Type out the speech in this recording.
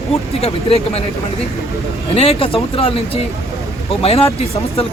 పూర్తిగా వ్యతిరేకమైనటువంటిది. అనేక సంవత్సరాల నుంచి ఒక మైనార్టీ సంస్థలు.